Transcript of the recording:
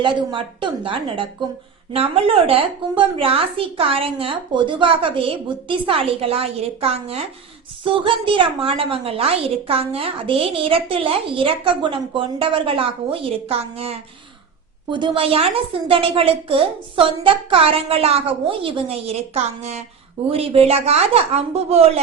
நல்லது மட்டும்தான் நடக்கும். நம்மளோட கும்பம் ராசிக்காரங்க பொதுவாகவே புத்திசாலிகளா இருக்காங்க, சுதந்திரமானவங்களா இருக்காங்க. அதே நேரத்துல இரக்க குணம் கொண்டவர்களாகவும் இருக்காங்க. புதுமையான சிந்தனைகளுக்கு சொந்தக்காரங்களாகவும் இவங்க இருக்காங்க. ஊறி விலகாத அம்பு போல.